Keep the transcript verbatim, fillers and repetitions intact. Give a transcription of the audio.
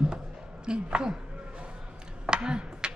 Mm, cool. Yeah.